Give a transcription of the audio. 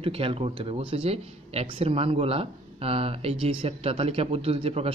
একটু খেয়াল করতে হবে। বলছে যে এক্সের মানগুলা এই যে সেটটা তালিকা পদ্ধতিতে প্রকাশ।